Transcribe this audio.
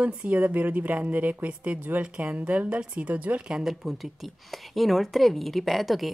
Consiglio davvero di prendere queste Jewel Candle dal sito jewelcandle.it. Inoltre vi ripeto che